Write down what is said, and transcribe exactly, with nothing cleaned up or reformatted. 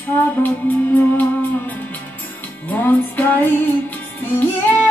Об одном. Он стоит в стене.